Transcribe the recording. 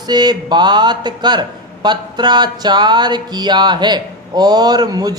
से बात कर पत्राचार किया है और मुझ।